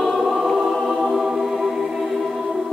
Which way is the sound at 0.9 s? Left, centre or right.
Centre.